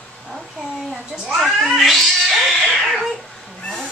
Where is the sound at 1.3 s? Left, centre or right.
Centre.